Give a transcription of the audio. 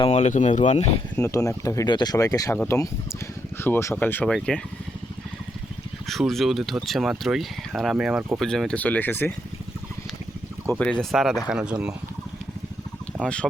আসসালামু আলাইকুম এভরিওয়ান, নতুন একটা ভিডিওতে সবাইকে স্বাগতম। শুভ সকাল সবাইকে। সূর্য উদিত হচ্ছে মাত্রই, আর আমি আমার কপির জমিতে চলে এসেছি কপির এই যে চারা দেখানোর জন্য। আমার সব।